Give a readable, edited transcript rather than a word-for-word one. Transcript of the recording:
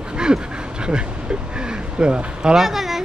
对了，好了。